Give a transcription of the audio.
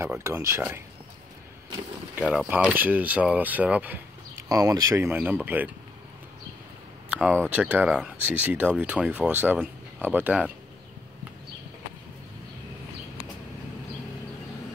Have a gun shy. Got our pouches all set up. Oh, I want to show you my number plate. Oh, check that out. CCW 24/7. How about that?